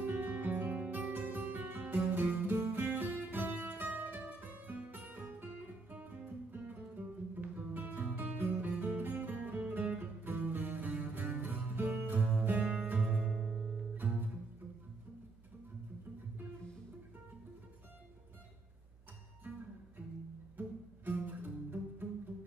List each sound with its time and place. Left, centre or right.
0.1 s music: right
13.2 s music: centre
20.5 s music: right